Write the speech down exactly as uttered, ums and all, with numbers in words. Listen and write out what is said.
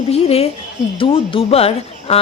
ভিড়ে দু দুবার।